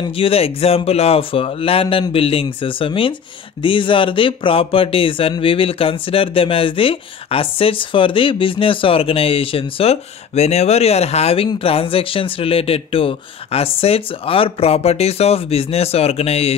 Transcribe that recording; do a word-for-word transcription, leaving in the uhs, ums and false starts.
Give the example of uh, land and buildings. So means these are the properties and we will consider them as the assets for the business organization. So whenever you are having transactions related to assets or properties of business organization.